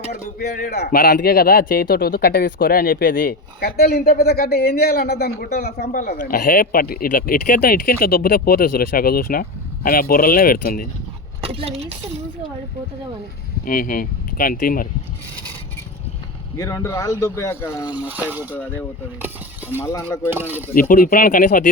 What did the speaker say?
మరి అందుకే కదా చేయితోటి వద్దు, కట్టె తీసుకోరే అని చెప్పేది. కట్టెలు ఇంత పెద్ద కట్టె ఏం చేయాలన్న దాన్ని గుట్టాల సంపాల దాన్ని. అహే పట్టి ఇట్లా ఇటుకేద్దాం, ఇటుకే ఇట్లా దొబ్బితే పోతుంది సురేష్. అక్కడ చూసిన ఆమె ఆ బుర్రలనే పెడుతుంది. ఇట్లా తీస్తే లూజ్గా పడిపోతుందేమని. కానీ తీ మరి. ఈ రెండు రాళ్ళు దుబ్బాక మస్తు అయిపోతుంది, అదే పోతుంది. మళ్ళీ అందులో పోయిందనుకో. ఇప్పుడు కనీసం అది.